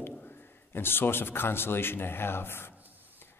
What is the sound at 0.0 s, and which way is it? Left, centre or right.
A man's voice, left.